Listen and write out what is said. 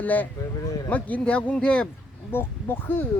แหละ มากินแถวกรุงเทพบ่คือ